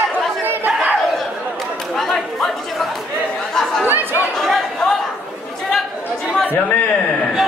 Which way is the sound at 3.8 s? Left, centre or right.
Right.